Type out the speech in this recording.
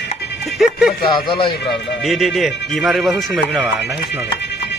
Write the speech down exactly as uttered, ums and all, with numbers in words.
जाजालायोब्रा। दे दे दे देमारोबा होसनबायबो नामा ना होसनाखै?